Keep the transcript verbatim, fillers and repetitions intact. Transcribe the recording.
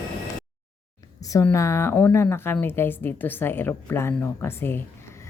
So nauna na kami, guys, dito sa eroplano kasi.